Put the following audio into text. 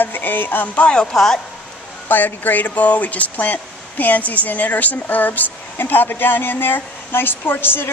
A biopot, biodegradable. We just plant pansies in it or some herbs and pop it down in there. Nice porch sitter.